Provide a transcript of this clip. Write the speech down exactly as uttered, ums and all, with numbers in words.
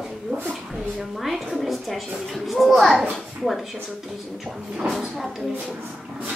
Юбочка, ее маечка блестящая здесь блестит. Вот. Вот, сейчас вот резиночку мы распутали.